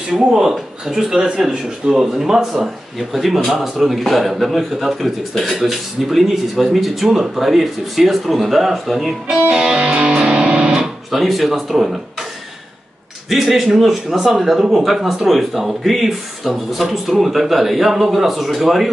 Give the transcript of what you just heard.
Всего хочу сказать следующее, что заниматься необходимо на настроенной гитаре. Для многих это открытие, кстати. То есть не поленитесь, возьмите тюнер, проверьте все струны, да, что они все настроены. Здесь речь немножечко, на самом деле, о другом, как настроить там вот гриф, там, высоту струн и так далее. Я много раз уже говорил.